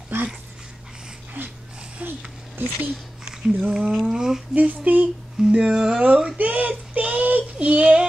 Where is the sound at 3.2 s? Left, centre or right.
Centre.